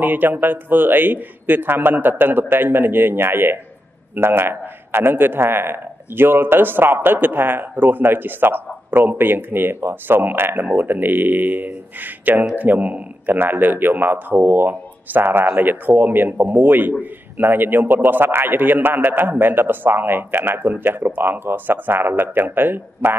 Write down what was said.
គ្នាអញ្ចឹងទៅ ធ្វើអីគឺថាមិនតតឹងតតែង មិនញ៉ៃញ៉ៃទេ ហ្នឹងហើយ។ អាហ្នឹងគឺថាយល់ទៅស្របទៅ គឺថារស់នៅជាសុខព្រមព្រៀងគ្នា។ បងសូមអនុមោទនា។ អញ្ចឹងខ្ញុំកណាលើកយកមកធម៌សារ៉ានីយធម៌មាន6ហ្នឹង ញាតិញោមពុទ្ធបរិស័ទអាចរៀនបានដែរតើ មិនមែនតែព្រះសង្ឃទេ កណាគុណចាស់គ្រប់អង្គក៏សិក្សារលឹកចឹងទៅបាន។